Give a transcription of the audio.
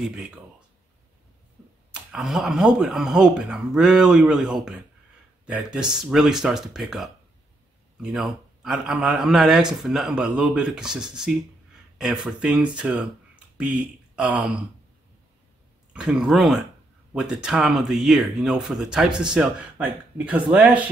eBay goals. I'm really, really hoping that this really starts to pick up. You know, I'm not asking for nothing but a little bit of consistency and for things to be congruent with the time of the year, you know, for the types of sale, like, because last